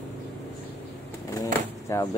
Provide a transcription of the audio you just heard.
Ini cabai.